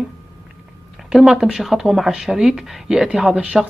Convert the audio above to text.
كل ما تمشي خطوة مع الشريك يأتي هذا الشخص.